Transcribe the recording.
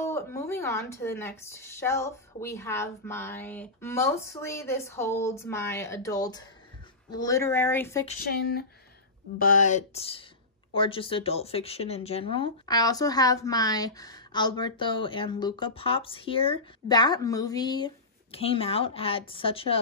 Moving on to the next shelf, we have my, mostly this holds my adult literary fiction, or just adult fiction in general. I also have my Alberto and Luca Pops here. That movie came out at such a